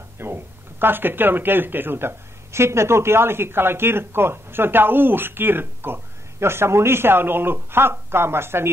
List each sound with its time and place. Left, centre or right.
0.2 s speech: right